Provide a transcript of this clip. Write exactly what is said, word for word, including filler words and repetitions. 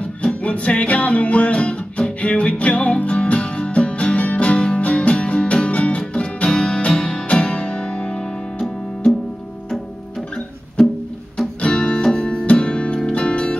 We'll take on the world, here we go.